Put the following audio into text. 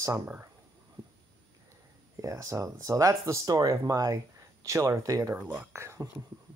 Summer. Yeah, so that's the story of my Chiller Theater look.